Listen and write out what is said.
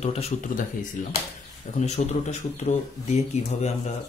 17টা সূত্র দেখাইছিলাম। এখন এই 17টা সূত্র দিয়ে কিভাবে আমরা